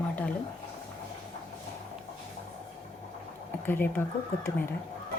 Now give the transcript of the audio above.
టమాటాలు, కరివేపాకు, కొత్తిమీర.